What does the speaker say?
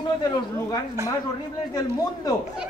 Uno de los lugares más horribles del mundo.